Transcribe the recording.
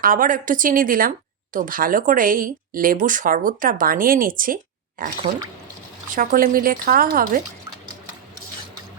আবার একটু চিনি দিলাম। তো ভালো করে এই লেবুর শরবতটা বানিয়ে নিচ্ছি। এখন সকলে মিলে খাওয়া হবে।